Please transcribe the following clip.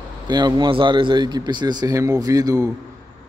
Tem algumas áreas aí que precisa ser removido.